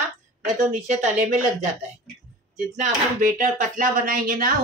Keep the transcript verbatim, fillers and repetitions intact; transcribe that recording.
नहीं तो नीचे तले में लग जाता है। जितना अपन बेटर पतला बनाएंगे ना।